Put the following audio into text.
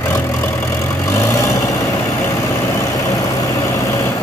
(no speech)